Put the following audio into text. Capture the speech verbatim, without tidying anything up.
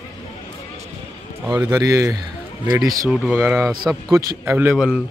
और इधर ये लेडीज सूट वगैरह सब कुछ अवेलेबल।